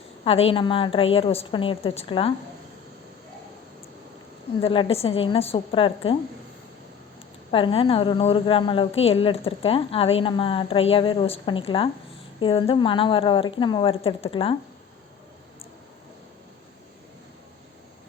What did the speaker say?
அதையும் நம்ம ட்ரையாக ரோஸ்ட் பண்ணி எடுத்து வச்சுக்கலாம். இந்த லட்டு செஞ்சிங்கன்னா சூப்பராக இருக்குது. பாருங்கள், நான் ஒரு 100 கிராம் அளவுக்கு எள் எடுத்திருக்கேன். அதையும் நம்ம ட்ரையாகவே ரோஸ்ட் பண்ணிக்கலாம். இது வந்து மணம் வர்ற வரைக்கும் நம்ம வறுத்து எடுத்துக்கலாம்.